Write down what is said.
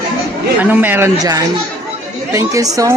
Anong meron dyan? Thank you so